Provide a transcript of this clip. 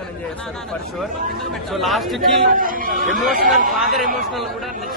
Enjoy చేస్తారు for sure. So last కి emotional, father emotional కూడా.